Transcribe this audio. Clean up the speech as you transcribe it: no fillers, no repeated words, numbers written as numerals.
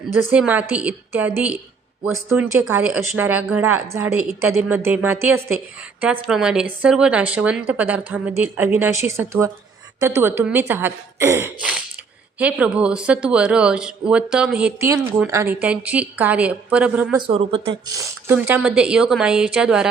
जसे माती इत्यादी वस्तूंचे कार्य असणाऱ्या घडा, झाडे इत्यादींमध्ये माती असते, त्याचप्रमाणे सर्व नाशवंत पदार्थांमधील अविनाशी तत्व तुम्हीच आहात. हे प्रभो, सत्व, रज व तम हे तीन गुण आणि त्यांची कार्ये परब्रह्मस्वरूप तुमच्यामध्ये योगमायेच्या द्वारा.